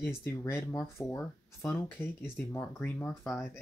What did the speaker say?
Is the red Mark IV, Funnel Cake is the green Mark V,